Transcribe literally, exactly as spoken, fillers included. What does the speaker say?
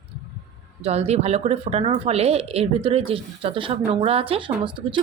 জল দিয়ে ভালো করে ফোটানোর ফলে এর ভেতরে যে যত সব নোংরা আছে সমস্ত কিছু।